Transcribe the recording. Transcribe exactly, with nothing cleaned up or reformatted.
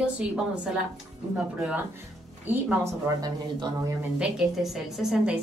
Sí, vamos a hacer la misma prueba y vamos a probar también el tono, obviamente, que este es el sesenta y